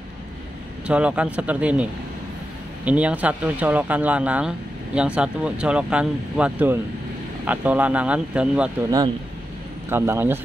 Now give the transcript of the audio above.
Colokan seperti ini. Ini yang satu colokan lanang, yang satu colokan wadon atau lanangan dan wadonan. Gampangannya.